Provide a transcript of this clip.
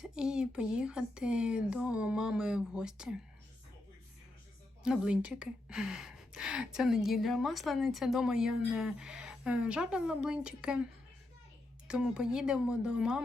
І поїхати до мами в гості на блинчики. Ця неділя маслениця, дома я не жарила блинчики, тому поїдемо до мами.